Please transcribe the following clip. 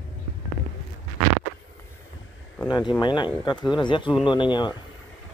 Con này thì máy lạnh các thứ là rét run luôn anh em ạ.